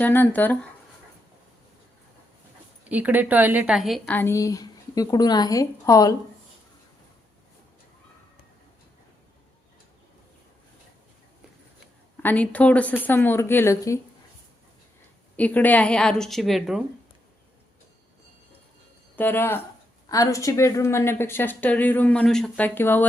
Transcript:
त्यानंतर इकडे टॉयलेट आहे आणि इकडून आहे हॉल. आणि थोडंसं समोर गेलं की इकडे आहे आरुषची बेडरूम. तर आरुषची बेडरूम म्हणण्यापेक्षा स्टडी रूम म्हणू शकता किंवा.